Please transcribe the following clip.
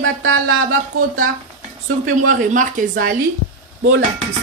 Batala, bakota, soki mpe mwa remarque ezali, bolakisa.